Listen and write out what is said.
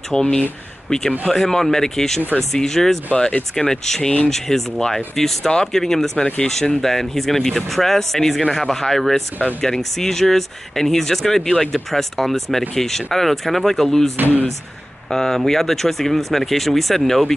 Told me we can put him on medication for seizures, but it's gonna change his life. If you stop giving him this medication, then he's gonna be depressed and he's gonna have a high risk of getting seizures, and he's just gonna be like depressed on this medication. I don't know, it's kind of like a lose-lose. We had the choice to give him this medication. We said no.